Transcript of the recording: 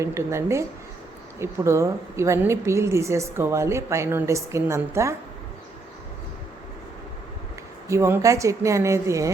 ఉంటుందండి. ఇప్పుడు ఇవన్నీ పీల్ తీసేసుకోవాలి, పైన ఉండే స్కిన్ అంతా. ఈ వంకాయ చట్నీ అనేది.